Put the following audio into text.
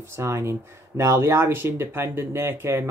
Signing. Now, the Irish Independent, they came